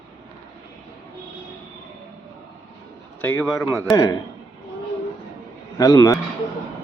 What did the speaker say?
ತೆಗಿಬಾರ ಮತ್ತೆ ಅಲ್ಮ.